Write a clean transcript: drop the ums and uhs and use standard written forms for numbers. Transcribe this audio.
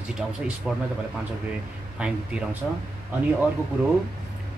Visit आउँछ, स्पटमा तपाईँलाई 500 रुपियाँ फाइन तिराउँछ। अनि अर्को कुरो।